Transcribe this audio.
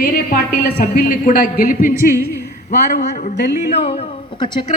వేరే పార్టీల సభ్యుల్ని కూడా గెలిపించి వారు ఢిల్లీలో ఒక చక్ర.